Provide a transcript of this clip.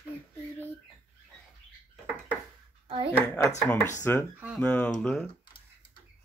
Ay. Atmamışsın. Ne oldu?